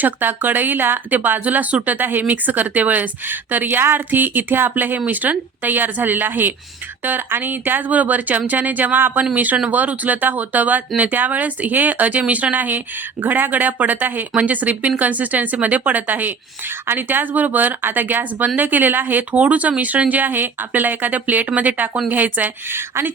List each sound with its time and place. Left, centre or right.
0.0 s speech: right